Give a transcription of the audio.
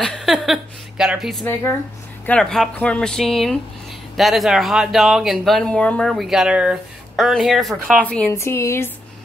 Got our pizza maker. Got our popcorn machine. That is our hot dog and bun warmer. We got our urn here for coffee and teas.